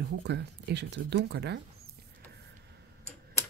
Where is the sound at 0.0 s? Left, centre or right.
Right.